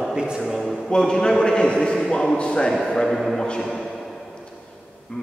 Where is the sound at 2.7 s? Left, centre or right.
Centre.